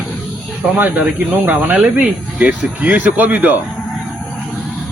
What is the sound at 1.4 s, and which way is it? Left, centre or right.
Speech, right.